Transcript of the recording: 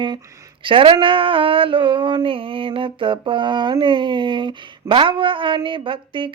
शरण आलो नेन तपाने. भाव आणि भक्ती.